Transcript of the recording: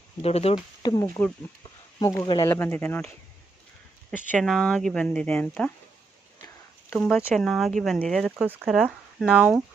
ದೊಡ್ಡ ದೊಡ್ಡ ಮೊಗ್ಗುಗಳೆಲ್ಲ ಬಂದಿದೆ ನೋಡಿ, ಎಷ್ಟು ಚೆನ್ನಾಗಿ ಬಂದಿದೆ ಅಂತ. ತುಂಬ ಚೆನ್ನಾಗಿ ಬಂದಿದೆ. ಅದಕ್ಕೋಸ್ಕರ ನಾವು.